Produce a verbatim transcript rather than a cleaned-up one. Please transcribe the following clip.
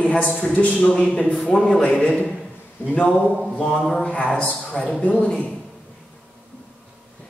Has traditionally been formulated no longer has credibility.